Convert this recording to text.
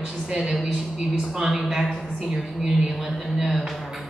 She said that we should be responding back to the senior community and let them know what our